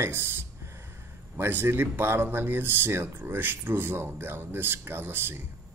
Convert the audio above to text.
Mas ele para na linha de centro, a extrusão dela, nesse caso assim.